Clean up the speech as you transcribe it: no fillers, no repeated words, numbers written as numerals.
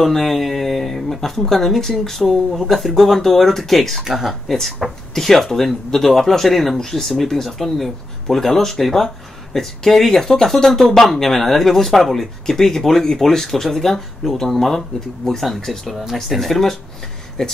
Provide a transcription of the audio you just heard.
Με αυτό που έκανε mixing στο Guthrie Govan το Erotic Cakes. Έτσι. Τυχαίο αυτό. Απλά ο Σερίνα μου σύστησε, μου λέει πήγαινε σε αυτόν, είναι πολύ καλός κλπ. Έτσι. Και βγήκε αυτό και αυτό ήταν το μπαμ για μένα. Δηλαδή με βοήθησε πάρα πολύ. Και πήγε και οι πωλήσεις εκτοξεύτηκαν λόγω των ονομάτων, γιατί βοηθάνε, ξέρεις τώρα, να έχεις τέτοιες φίρμες. Έτσι.